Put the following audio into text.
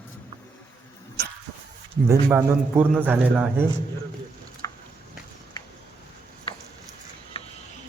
भीम बांधून पूर्ण झालेला आहे.